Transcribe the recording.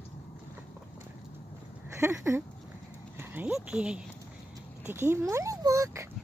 Hi, Taking a morning walk.